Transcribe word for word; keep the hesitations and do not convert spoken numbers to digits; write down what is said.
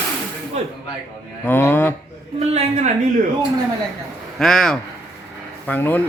ต้องไล่ก่อนไง อ๋อ มันแรงขนาดนี้เลยเหรอ ลูกมันทำไมแรงจัง อ้าว ฝั่งนู้น